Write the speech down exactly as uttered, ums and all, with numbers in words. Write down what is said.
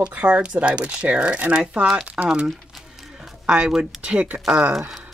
Cards that I would share, and I thought um, I would take a